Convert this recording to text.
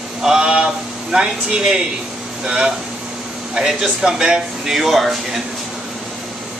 1980, I had just come back from New York, and